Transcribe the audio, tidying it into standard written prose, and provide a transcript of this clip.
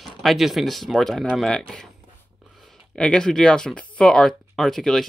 I just think this is more dynamic. I guess we do have some foot articulation.